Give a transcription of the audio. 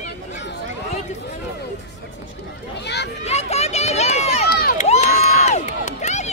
Ja, komm, Daniel!